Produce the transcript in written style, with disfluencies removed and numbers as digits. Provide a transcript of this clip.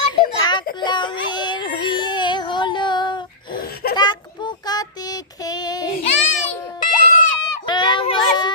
টাকলামের বিয়ে হলো, টাক পোকাতে খেয়ে।